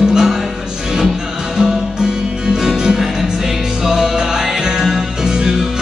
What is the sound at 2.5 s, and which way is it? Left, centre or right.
Music, centre.